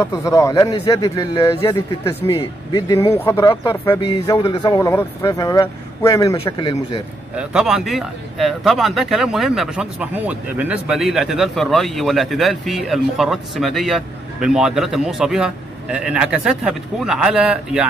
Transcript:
الزراعة، لأن زيادة التسميد بيدي نمو خضراء أكتر، فبيزود الإصابة بالأمراض الفطرية فيما بعد ويعمل مشاكل للمزارع. طبعا ده كلام مهم يا باشمهندس محمود بالنسبة للاعتدال في الري والاعتدال في المقررات السماديه بالمعدلات الموصى بها، انعكاساتها بتكون على.